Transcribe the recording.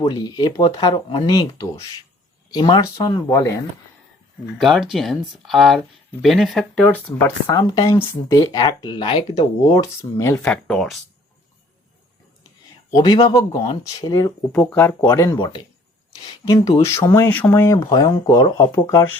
বলি, এ প্রথার অনেক দোষ। ইমারসন বলেন, "Guardians are benefactors, but sometimes they act like the worst malefactors." অভিভাবকগণ ছেলের উপকার করেন বটে, কিন্তু সময়ে সময়ে ভয়ঙ্কর অপকার।